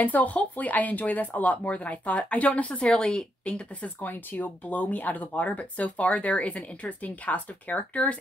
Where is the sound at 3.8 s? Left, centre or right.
Left.